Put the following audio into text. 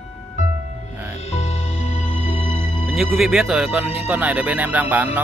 Đấy. Như quý vị biết rồi, những con này để bên em đang bán nó.